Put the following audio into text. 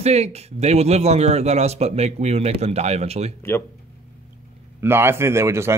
Think they would live longer than us, but we would make them die eventually? Yep. No, I think they would just end.